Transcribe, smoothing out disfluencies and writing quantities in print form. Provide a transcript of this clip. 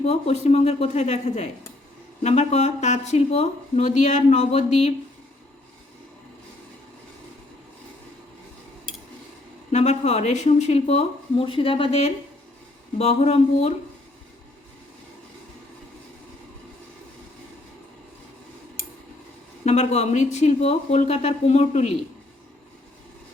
পশ্চিমবঙ্গের কোথায় দেখা যায়? নাম্বার ক তাঁত শিল্প নদিয়ার নবদ্বীপ। নাম্বার খ রেশম শিল্প মুর্শিদাবাদের বহরমপুর। নাম্বার গ মৃৎশিল্প কলকাতার কুমোরটুলি।